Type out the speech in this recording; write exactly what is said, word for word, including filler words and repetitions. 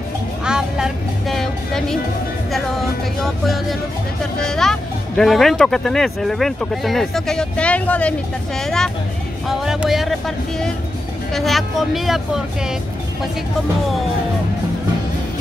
A hablar de, de, mi, de lo que yo apoyo de los de tercera edad. Del evento que tenés, el evento que tenés. El evento que yo tengo de mi tercera edad. Ahora voy a repartir que sea comida porque pues sí, como